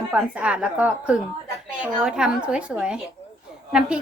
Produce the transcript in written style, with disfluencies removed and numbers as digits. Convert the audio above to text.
ำความสะอาดแล้วก็ผึ่ง โอ้ยทำสวยๆ น้ำพริก